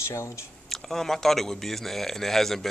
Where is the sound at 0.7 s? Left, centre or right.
Centre.